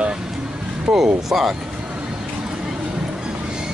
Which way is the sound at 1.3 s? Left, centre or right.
Centre.